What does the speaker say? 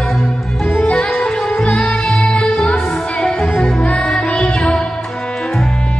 Tańczą panie na moście, pawilion.